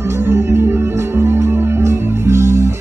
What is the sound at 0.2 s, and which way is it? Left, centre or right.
Music, right.